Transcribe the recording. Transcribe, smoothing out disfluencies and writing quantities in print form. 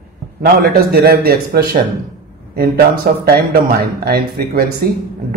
Now let us derive the expression in terms of time domain and frequency.